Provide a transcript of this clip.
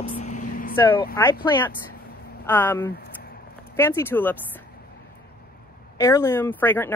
So I plant fancy tulips, heirloom fragrant